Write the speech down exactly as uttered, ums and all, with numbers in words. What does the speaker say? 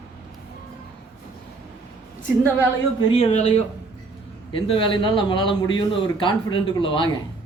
சின்ன வேலையோ பெரிய வேலையோ எந்த வேலைனாலும் நம்மளால் முடியும்னு ஒரு கான்ஃபிடென்ட்டுக்குள்ளே வாங்க.